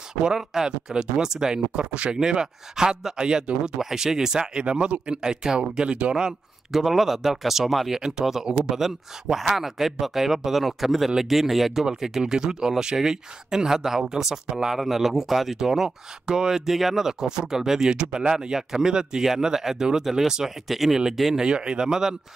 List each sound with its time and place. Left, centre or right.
0.2 s speech: centre